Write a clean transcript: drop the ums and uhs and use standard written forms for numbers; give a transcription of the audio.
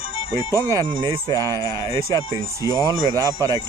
Pues pongan esa atención, ¿verdad? Para que